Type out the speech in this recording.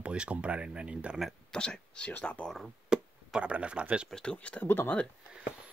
Podéis comprar en internet. No sé, si os da por aprender francés. Pero este cómic está de puta madre.